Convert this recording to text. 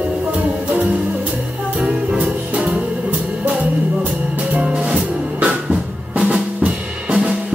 (no speech)